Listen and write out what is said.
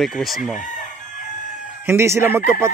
Request mo. Hindi sila magkapatid.